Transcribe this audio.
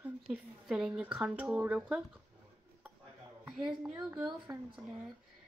Let me fill in your contour real quick. He has new girlfriend today.